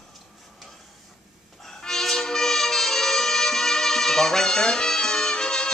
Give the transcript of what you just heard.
About right there.